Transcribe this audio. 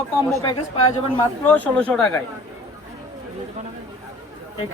Combo package পাওয়া যাবেন মাত্র 1600 টাকায়।